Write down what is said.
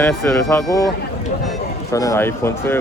XS를 사고 저는 아이폰 12.